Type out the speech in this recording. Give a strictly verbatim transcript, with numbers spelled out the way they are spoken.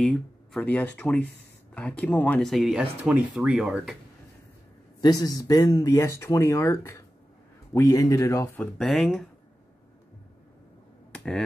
For the S twenty, I keep on wanting to say the S twenty-three arc. This has been the S twenty arc. We ended it off with a bang. And